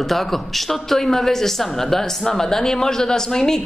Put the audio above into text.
Tako? Što to ima veze s nama? Da nije možda da smo i mi